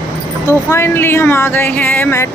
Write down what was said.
तो फाइनली हम आ गए हैं।